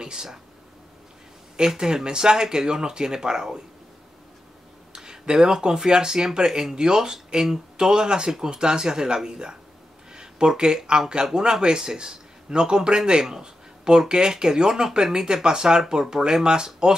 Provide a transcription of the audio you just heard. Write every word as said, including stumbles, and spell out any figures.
Este es el mensaje que Dios nos tiene para hoy. Debemos confiar siempre en Dios en todas las circunstancias de la vida, porque aunque algunas veces no comprendemos por qué es que Dios nos permite pasar por problemas o